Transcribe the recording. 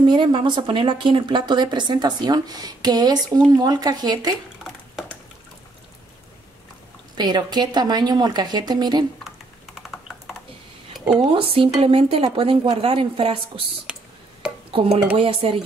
Miren, vamos a ponerlo aquí en el plato de presentación, que es un molcajete. Pero qué tamaño molcajete, miren. O simplemente la pueden guardar en frascos, como lo voy a hacer yo.